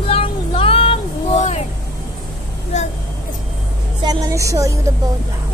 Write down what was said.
Long, long boat. Look. So I'm going to show you the boat now.